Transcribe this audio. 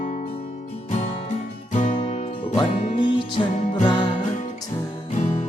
วันนี้ฉันรักเธอ